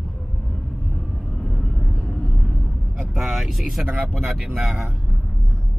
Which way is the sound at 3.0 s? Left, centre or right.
Centre.